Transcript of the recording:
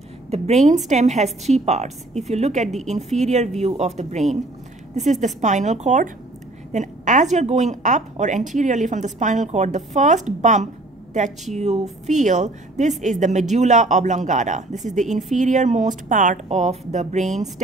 The brain stem has three parts. If you look at the inferior view of the brain, this is the spinal cord. Then as you're going up or anteriorly from the spinal cord, the first bump that you feel, this is the medulla oblongata. This is the inferior most part of the brain stem.